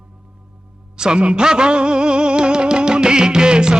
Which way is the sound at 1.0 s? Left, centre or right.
Right.